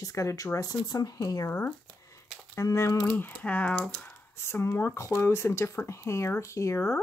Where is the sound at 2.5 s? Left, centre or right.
Left.